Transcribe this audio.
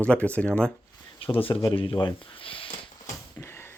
Lepiej oceniane. Szkoda, serwery nie działają.